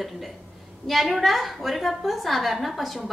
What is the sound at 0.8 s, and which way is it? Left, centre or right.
A woman's voice, centre.